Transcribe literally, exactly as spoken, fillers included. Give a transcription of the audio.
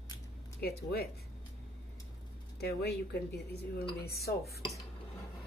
Get wet. That way you can be, it will be soft.